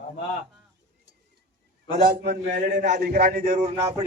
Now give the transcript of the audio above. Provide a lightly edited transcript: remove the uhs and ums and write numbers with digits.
કદાચ મને મેલડીને આ દીકરાની જરૂર ના પડી.